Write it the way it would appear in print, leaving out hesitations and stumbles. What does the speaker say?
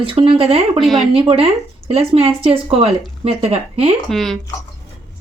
ఒలుచుకున్నాం కదా, ఇప్పుడు ఇవన్నీ కూడా ఇలా స్మాష్ చేసుకోవాలి మెత్తగా.